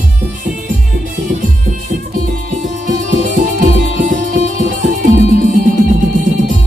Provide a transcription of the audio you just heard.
(no speech)